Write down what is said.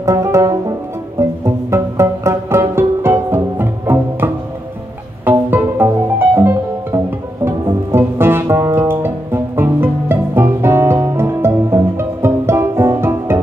(no speech)